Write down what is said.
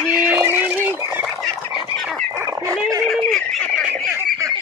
Ni. Ni.